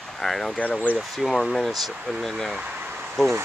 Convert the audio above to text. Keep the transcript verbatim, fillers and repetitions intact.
All right, I gotta wait a few more minutes and then uh, boom.